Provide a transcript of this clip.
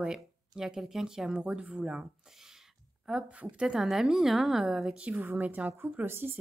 Ouais, il y a quelqu'un qui est amoureux de vous là. Hop, ou peut-être un ami, hein, avec qui vous vous mettez en couple aussi, c'est